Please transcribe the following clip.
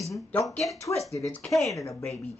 Don't get it twisted, it's Canada, baby.